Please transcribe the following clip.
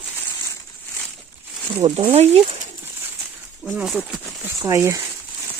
Продала їх. Вона тут пускає.